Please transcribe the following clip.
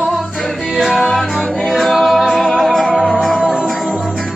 El día nos dio.